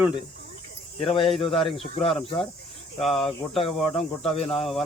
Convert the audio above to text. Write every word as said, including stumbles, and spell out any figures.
నుండి ఇరవై ఐదో తారీఖు శుక్రవారం సార్, ఆ, గుట్టకు పోవడం, గుట్ట.